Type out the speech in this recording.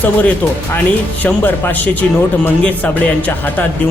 समोर येतो आणि 100-500ची नोट मंगेश साबळे यांच्या हातात देऊन.